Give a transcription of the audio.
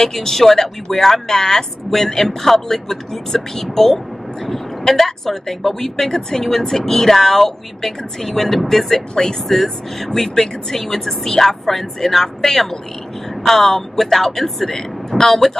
Making sure that we wear our mask when in public with groups of people and that sort of thing. But we've been continuing to eat out. We've been continuing to visit places. We've been continuing to see our friends and our family without incident. With